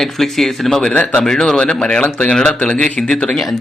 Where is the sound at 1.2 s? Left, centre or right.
Centre.